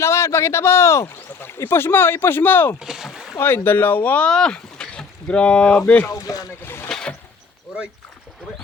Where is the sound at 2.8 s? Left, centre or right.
Centre.